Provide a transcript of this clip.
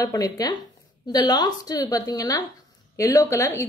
பண்ணியிருக்கேன். இந்த லாஸ்ட்டு பார்த்தீங்கன்னா எல்லோ கலர்.